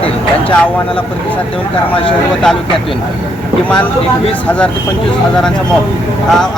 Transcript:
यांच्या आव्हानाला प्रतिसाद देऊन करमाळा शहर व तालुक्यातून किमान एक 20,000 ते 25 हजारांचा मॉब हा.